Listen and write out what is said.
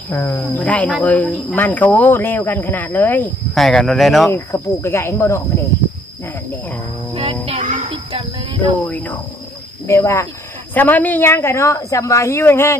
ບໍ່ໄດ້ນ້ອງເອີຍ ມັນເຂົາ ໂອ້ ເລວກັນຂະໜາດເລີຍ. ໃຫ້ກັນໂລດແຫຼະເນາະ. ນີ້ເຂົາປູກໃກ້ໆ ເຫັນບໍ່ນ້ອງກໍເດ້ ນັ້ນແຫຼະ. ໂອ້ ແດນມັນຕິດກັນເລີຍ. ໂດຍນ້ອງ ແບບວ່າ ສຳວ່າມີຫຍັງກັນເນາະ ສຳວ່າຫິວແຮງ